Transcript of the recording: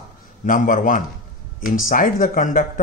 Number 1, inside the conductor.